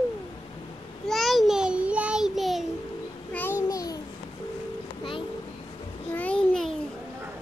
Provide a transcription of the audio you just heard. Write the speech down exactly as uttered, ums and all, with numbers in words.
Lionel, Lionel, Lionel, Lionel.